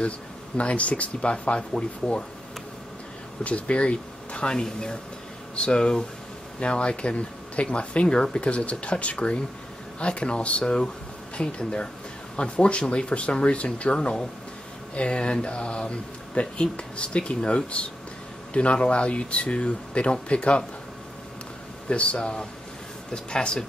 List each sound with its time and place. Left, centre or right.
0.6 s speech: left
3.4 s speech: left
4.6 s speech: centre
8.4 s speech: left
21.8 s speech: left